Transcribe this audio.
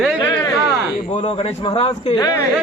బోలో గణేష్ మహారాజ్ కి.